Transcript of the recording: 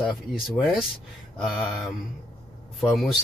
South, East, West. For